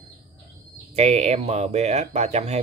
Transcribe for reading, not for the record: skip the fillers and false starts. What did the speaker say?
Cây MBS 320.